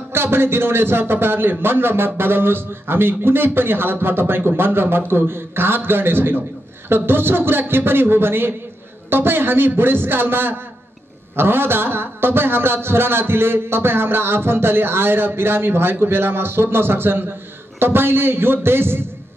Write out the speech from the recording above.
पक्का पनि दिनुहुनेछ। तपाईहरुले मन र मत बदल्नुहोस्, हामी कुनै पनि हालतमा तपाईको मन र मतको घात गर्ने छैनौँ। र दोस्रो कुरा के पनि हो भने तपाई हामी बुढेसकालमा रहँदा तपाई हाम्रा छोरा नातिले, तपाई हाम्रा आफन्तले आएर बिरामी भएको बेलामा सोध्न सक्छन्, तपाईले यो देश।